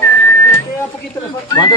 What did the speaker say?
Queda poquito le falta. ¿Cuánto?